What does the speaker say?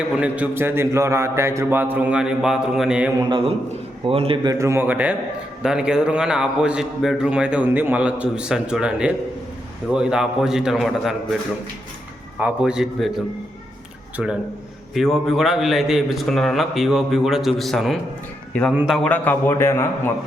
ఇప్పుడు నీకు చూపించేది దీంట్లో అటాచ్డ్ బాత్రూమ్ కానీ ఏమి ఉండదు, ఓన్లీ బెడ్రూమ్ ఒకటే. దానికి ఎదురుగానే ఆపోజిట్ బెడ్రూమ్ అయితే ఉంది, మళ్ళీ చూపిస్తాను చూడండి. ఇగో ఇది ఆపోజిట్ అనమాట, దానికి bedroom, opposite bedroom చూడండి. పిఓపి కూడా వీళ్ళు అయితే వేయించుకున్నారన్న, పిఓపి కూడా చూపిస్తాను. ఇదంతా కూడా కబోర్డేనా మొత్తం.